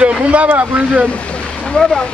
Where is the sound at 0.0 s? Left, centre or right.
Right.